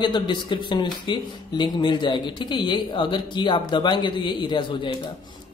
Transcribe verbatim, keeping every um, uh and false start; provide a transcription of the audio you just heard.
तो डिस्क्रिप्शन में इसकी लिंक मिल जाएगी, ठीक है। ये अगर की आप दबाएंगे तो ये इरेज हो जाएगा।